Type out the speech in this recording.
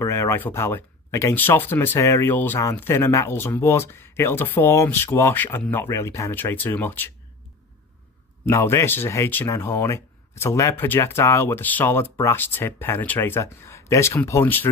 Air rifle pellet. Against softer materials and thinner metals and wood, it'll deform, squash and not really penetrate too much. Now this is a H&N Hornet. It's a lead projectile with a solid brass tip penetrator. This can punch through